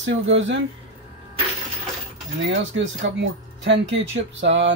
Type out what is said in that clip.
See what goes in. Anything else? Give us a couple more 10K chips.